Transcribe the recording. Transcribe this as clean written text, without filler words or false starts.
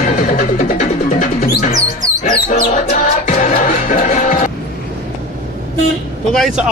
तो गाइस।